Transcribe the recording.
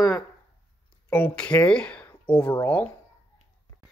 Okay overall.